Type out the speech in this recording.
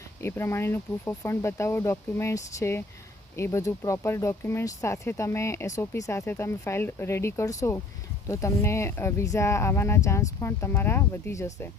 એ પ્રમાણેનું proof of fund બતાવો, documents છે એ બધું પ્રોપર ડોક્યુમેન્ટ્સ સાથે તમે, એસઓપી સાથે તમે ફાઇલ રેડી કરશો તો તમને વિઝા આવવાના ચાન્સ પણ તમારા વધી જશે.